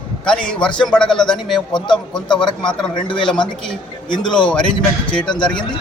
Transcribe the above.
కానీ వర్షం పడగలదని మేము కొంతవరకు మాత్రం 2000 మందికి ఇందులో అరేంజ్మెంట్ చేయడం జరిగింది.